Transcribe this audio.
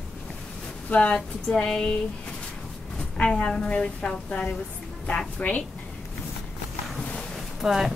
But today I haven't really felt that it was that great. But